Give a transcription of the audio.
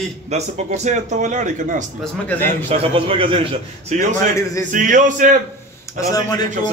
دا څه په کرسۍ ته ولاړې که ناست؟ په ځمکه ځای نشته. په ځمکه ځای نشته. CEO صاحب، CEO صاحب. السلام علیکم.